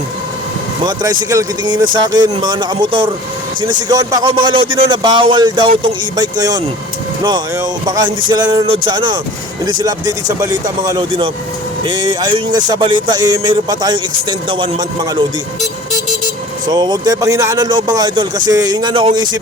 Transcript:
Mga tricycle, titingin na sa akin, mga nakamotor. Sinisigawan pa ako, mga lodi, no, na bawal daw tong e-bike ngayon. No, eh, baka hindi sila nanonood sa ano, hindi sila updated sa balita, mga lodi, no. Eh, ayon nga sa balita, eh, meron pa tayong extend na 1 month, mga lodi. So, huwag tayo panghinaan ng loob, mga idol, kasi yung ano kong isip.